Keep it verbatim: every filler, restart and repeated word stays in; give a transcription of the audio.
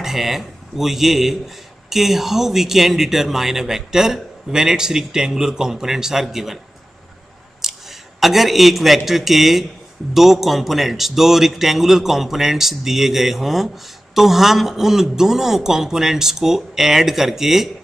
है वो ये कि how we can determine a vector when its rectangular components are given। अगर एक वेक्टर के दो कंपोनेंट्स, दो रेक्टेंगुलर कंपोनेंट्स दिए गए हों, तो हम उन दोनों कंपोनेंट्स को ऐड करके।